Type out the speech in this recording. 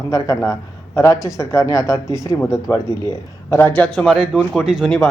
वाहनधारकांना राज्य सरकारने आता तिसरी मुदतवाढ दिली आहे. राज्यात सुमारे 2 कोटी जुनी वाहने.